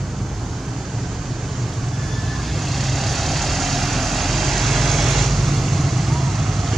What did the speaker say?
(no speech)